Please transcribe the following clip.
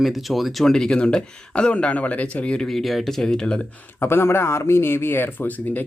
ഇത് ചോദിച്ചുകൊണ്ടിരിക്കുന്നുണ്ട്. അതുകൊണ്ടാണ് വളരെ ചെറിയൊരു വീഡിയോ ആയിട്ട് ചെയ്തിട്ടുള്ളത്. അപ്പോൾ നമ്മുടെ army, navy, air force ഇതിന്റെ